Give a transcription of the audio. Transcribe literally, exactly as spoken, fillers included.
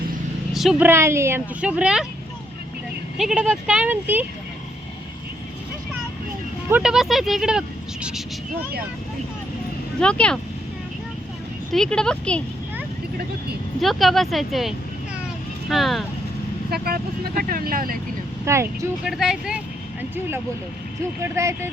शुभ्रा आली आमची. शुभ्रा, इकडे बघ, काय म्हणती? कुठं बसायचं? इकडे बघ. झोक्या. तू इकडे बघ की. तिकडे बघ की. झोका बसायचंय हा. सकाळपासून कटाळून लावलाय तिनं. काय? चिवकड जायचंय आणि चिवला बोलव, चिवकड जायचंय.